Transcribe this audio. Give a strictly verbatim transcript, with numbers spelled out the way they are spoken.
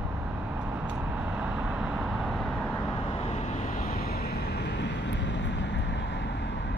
(no speech)